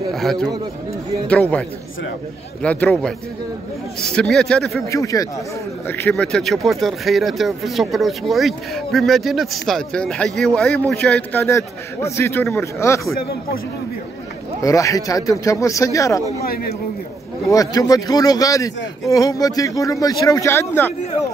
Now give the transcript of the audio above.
هادو دروبات، لا دروبات 600,000 مشوشات كما تشوفوا الخيرات في السوق الأسبوعي بمدينة سطات. نحييو اي مشاهد قناة الزيتون مرج أخوي راح يتعدم تما السيارة، وأنتم تقولوا غالي وهم تيقولوا ما شراوش عندنا.